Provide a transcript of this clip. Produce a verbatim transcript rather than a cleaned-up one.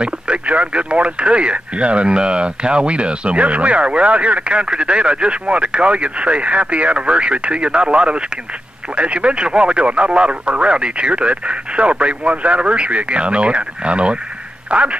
Big John, good morning to you. You're out in uh, Coweta somewhere, right? Yes, we are. We're out here in the country today, and I just wanted to call you and say happy anniversary to you. Not a lot of us can, as you mentioned a while ago, not a lot of around each year to celebrate one's anniversary again and again. I know it. I know it. I'm